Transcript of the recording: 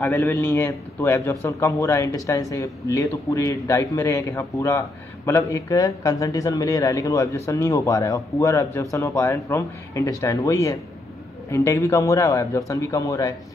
Available नहीं है तो एब्जॉर्प्शन कम हो रहा है इंटेस्टाइन से, ले तो पूरे डाइट में रहे हैं कि हाँ पूरा मतलब एक कंसंट्रेशन में ले रहा है, लेकिन वो एब्जॉर्प्शन नहीं हो पा रहा है, और poor absorption of iron from intestine, वही है, इंटेक भी कम हो रहा है और एब्जॉर्प्शन भी कम हो रहा है।